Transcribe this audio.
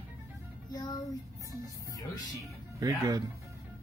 Yoshi. Yoshi. Very good.